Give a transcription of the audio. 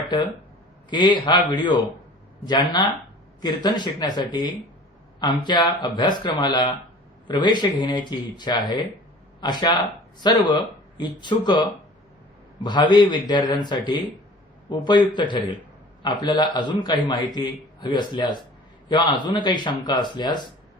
वाटतं की हा व्हिडिओ ज्यांना कीर्तन शिकण्यासाठी आमच्या अभ्यासक्रमाला प्रवेश घेण्याची इच्छा आहे, अशा सर्व इच्छुक भावी विद्यार्थ्यांसाठी उपयुक्त ठरेल. आपल्याला अजून काही माहिती हवी असल्यास किंवा अजून काही शंका असल्यास.